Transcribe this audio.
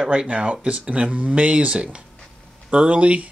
Right now is an amazing early